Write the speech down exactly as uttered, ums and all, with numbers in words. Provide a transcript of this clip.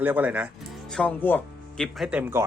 เรียกว่าอะไรนะ ช่องพวกกิฟให้เต็มก่อน